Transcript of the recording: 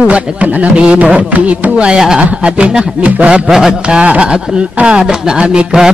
Buatken anak rimo pitu ayah, adena mi kebotaken, adat nami.